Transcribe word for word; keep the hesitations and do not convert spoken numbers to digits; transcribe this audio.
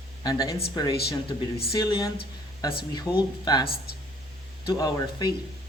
And the inspiration to be resilient as we hold fast to our faith.